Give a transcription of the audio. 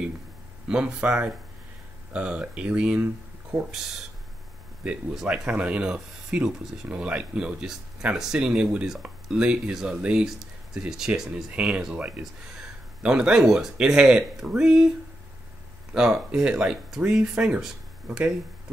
Mummified alien corpse that was like kind of in a fetal position, or like, you know, just kind of sitting there with his legs to his chest, and his hands were like this. The only thing was it had like three fingers, okay?